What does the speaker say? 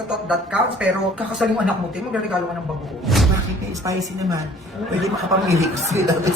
Thought that counts, pero kakasal yung anak mo, te, magregalo ka ng bagoong. Bakit? May spicy naman. Pwede makapamili ko sila.